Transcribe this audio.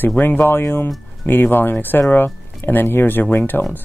See ring volume, media volume, etc. And then here's your ringtones.